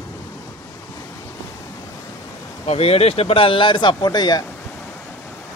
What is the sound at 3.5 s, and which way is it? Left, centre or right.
Speech, left.